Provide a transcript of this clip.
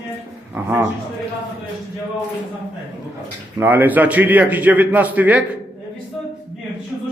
Aha. 3-4 lata to jeszcze działało, to zamknęli. No ale zaczęli jakiś XIX wiek? Wiesz co, nie wiem,